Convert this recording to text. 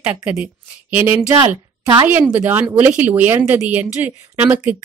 தக்கது. ஏனென்றால் தாயன்புதான் உலகில் உயர்ந்தது என்று நமக்கு.